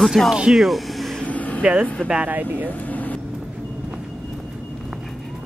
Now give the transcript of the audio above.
Those are cute. Yeah, this is a bad idea.